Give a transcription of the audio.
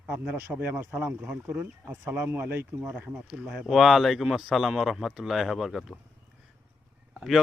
আপনারা সবাই আমার সালাম গ্রহণ করুন। আসসালামু আলাইকুম রহমতুল্লাহ। ওয়ালাইকুম আসসালাম রহমতুল্লাহ বরকাত। প্রিয়।